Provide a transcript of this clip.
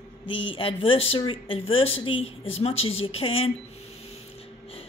the adversity as much as you can.